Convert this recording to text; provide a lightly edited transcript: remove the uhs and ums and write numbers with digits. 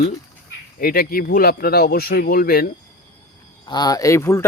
এইটা কি ফুল আপনারা অবশ্যই বলবেন। এই ফুলটা।